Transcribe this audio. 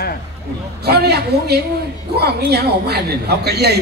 เขาเรียกอุ๋งอิ๋ง มึงฮ้องอีหยังออกมาเนี่ย เอากะเอี้ย